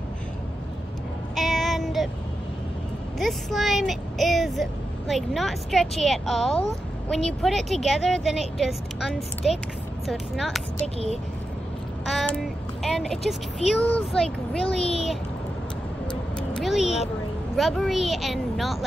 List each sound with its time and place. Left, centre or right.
1.3 s child singing: centre
3.2 s speech: centre
12.1 s a child's voice: centre
14.6 s a child's voice: left
16.3 s vehicle: centre
17.6 s speech: centre